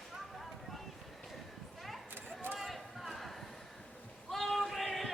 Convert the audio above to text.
Слава Україні!